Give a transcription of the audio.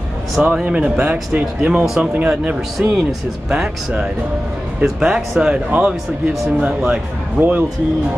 Saw him in a backstage demo. Something I'd never seen is his backside. His backside obviously gives him that like royalty.